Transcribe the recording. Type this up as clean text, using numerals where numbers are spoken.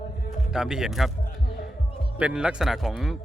ตามที่เห็นครับ เป็นลักษณะของ